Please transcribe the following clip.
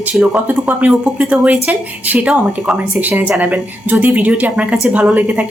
ছিল, কতটুকু আপনি উপকৃত হয়েছেন সেটাও আমাকে কমেন্ট সেকশনে জানাবেন। যদি ভিডিওটি আপনার কাছে ভালো লেগে থাকে।